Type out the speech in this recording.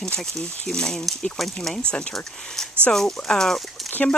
Kentucky Equine Humane Center. So Kimba